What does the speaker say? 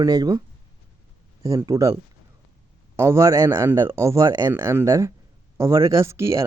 নিয়ে আসবো। দেখেন total over and under, over and under. ওভারের কাজ কি আর